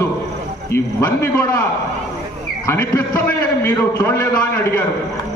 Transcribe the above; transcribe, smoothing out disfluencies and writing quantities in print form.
ఇవన్నీ కూడా కనిపిస్తున్నాయని మీరు చూడలేదా అని అడిగారు.